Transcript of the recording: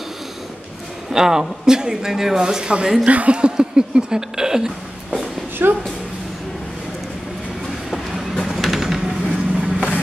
Oh. I think they knew I was coming. Sure.